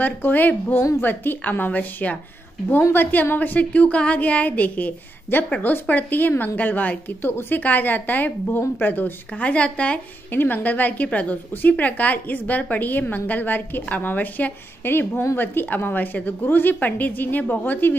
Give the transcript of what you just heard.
को है भौमवती अमावस्या। भौमवती अमावस्या क्यों कहा गया है? देखिए, जब प्रदोष पड़ती है मंगलवार की तो उसे कहा जाता है भौम प्रदोष कहा जाता है, यानी मंगलवार की प्रदोष। उसी प्रकार इस बार पड़ी है मंगलवार की अमावस्या, यानी भौमवती अमावस्या। तो गुरुजी पंडित जी ने बहुत ही